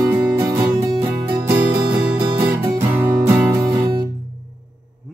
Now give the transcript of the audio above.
(no speech)